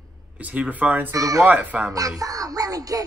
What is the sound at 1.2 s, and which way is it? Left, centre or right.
Speech, right.